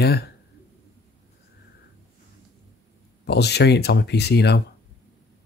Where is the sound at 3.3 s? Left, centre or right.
Left.